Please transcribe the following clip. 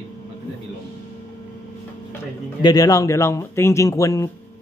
มันก็จะมีลม แต่จริงๆ เดี๋ยวลองจริงๆควร